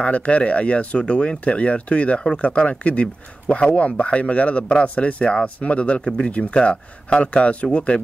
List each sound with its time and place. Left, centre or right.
0.0 s speech: left